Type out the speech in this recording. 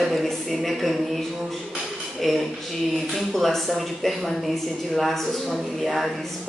Estabelecer mecanismos de vinculação, de permanência de laços familiares.